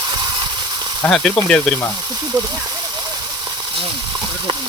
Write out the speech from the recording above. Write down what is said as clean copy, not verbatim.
திருப்ப முடியாது பெரியமா. சுற்றி போட்டு.